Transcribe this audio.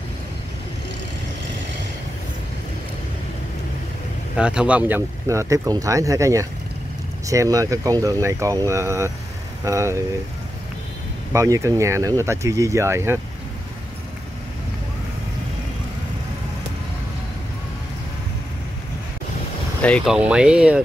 Tham quan vòng tiếp cùng Thái ha cả nhà, xem cái con đường này còn bao nhiêu căn nhà nữa người ta chưa di dời ha. Đây còn mấy.